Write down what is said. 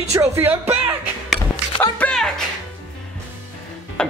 Trophy, I'm back! I'm back! I'm